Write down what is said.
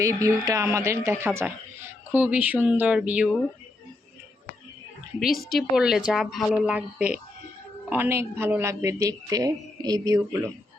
এই ভিউটা আমাদের দেখা যায়, খুবই সুন্দর ভিউ। বৃষ্টি পড়লে যা ভালো লাগবে, অনেক ভালো লাগবে দেখতে এই ভিউগুলো।